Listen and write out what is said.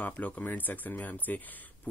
आप लोग comment section में हमसे।